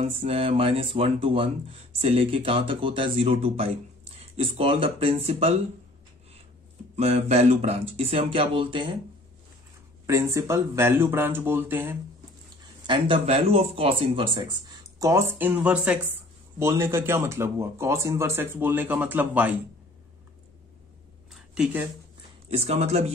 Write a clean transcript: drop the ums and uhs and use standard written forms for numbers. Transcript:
-1 to 1 से लेके कहां तक होता है, 0 to pi, is called the principal value branch. इसे हम क्या बोलते हैं, principal value branch बोलते हैं। And the value of cos inverse x, cos inverse x बोलने का क्या मतलब हुआ, cos inverse x बोलने का मतलब y, ठीक है। इसका मतलब।